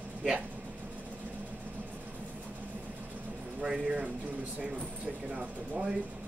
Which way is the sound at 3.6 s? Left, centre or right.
Centre.